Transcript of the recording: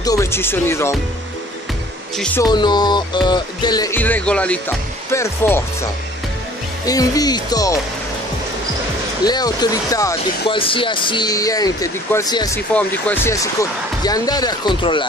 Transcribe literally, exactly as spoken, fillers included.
Dove ci sono i rom ci sono eh, delle irregolarità, per forza. Invito le autorità di qualsiasi ente, di qualsiasi forma, di qualsiasi cosa, di andare a controllare.